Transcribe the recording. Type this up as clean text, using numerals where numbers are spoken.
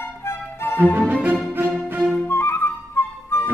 (no speech)